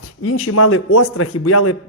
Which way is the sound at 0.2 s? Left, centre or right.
Left.